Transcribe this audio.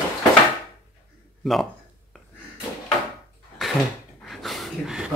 No.